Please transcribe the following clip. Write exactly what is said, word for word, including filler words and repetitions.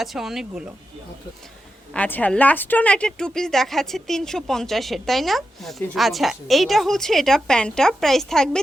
আছে অনেকগুলো। আচ্ছা, লাস্ট অন একটা টু পিস দেখাচ্ছে তিনশো পঞ্চাশের, তাই না? হ্যাঁ, আচ্ছা, এইটা হচ্ছে এটা প্যান্টটা, প্রাইস থাকবে।